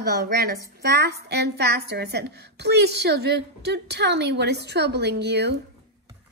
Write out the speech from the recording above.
Ran as fast and faster and said, "Please, children, do tell me what is troubling you."